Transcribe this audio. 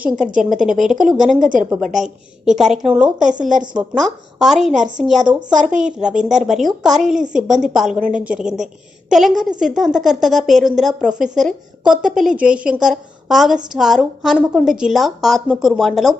జయశంకర్ జన్మదిన వేడుకలు ఘనంగా జరుపబడ్డాయి. ఈ కార్యక్రమంలో తహసీల్దార్ స్వప్న, RI nursing Yadav, surveyor Ravinder మరియు కార్యాలయ సిబ్బంది పాల్గొనడం జరిగింది. తెలంగాణ సిద్ధాంతకర్తగా పేరొందిన ప్రొఫెసర్ కొత్తపల్లి జయశంకర్ ఆగస్టు 6 హనుమకొండ జిల్లా ఆత్మకూరు మండలం.